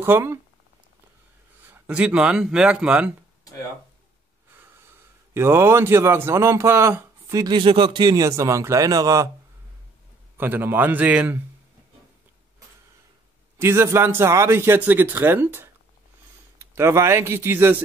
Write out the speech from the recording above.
Kommen. Sieht man, merkt man. Ja. Ja, und hier wachsen auch noch ein paar friedliche Kakteen. Hier ist nochmal ein kleinerer. Könnt ihr nochmal ansehen. Diese Pflanze habe ich jetzt getrennt. Da war eigentlich dieses